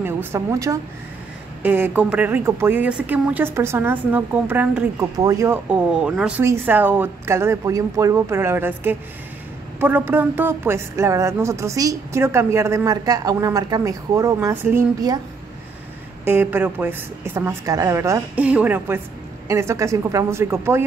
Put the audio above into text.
Me gusta mucho. Compré Rico Pollo. Yo sé que muchas personas no compran Rico Pollo o Knorr Suiza o caldo de pollo en polvo, pero la verdad es que por lo pronto, pues la verdad nosotros sí. Quiero cambiar de marca a una marca mejor o más limpia, pero pues está más cara, la verdad. Y bueno, pues en esta ocasión compramos Rico Pollo.